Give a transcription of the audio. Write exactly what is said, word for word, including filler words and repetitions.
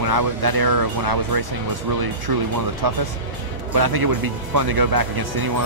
When I was, that era of when I was racing was really truly one of the toughest. But I think it would be fun to go back against anyone.